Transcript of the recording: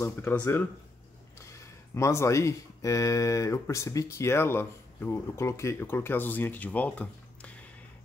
Lamp traseiro. Mas aí eu percebi que ela, eu coloquei a azulzinha aqui de volta.